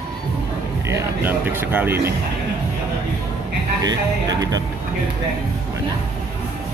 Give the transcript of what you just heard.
Ya, cantik sekali ini. Oke, kita banyak.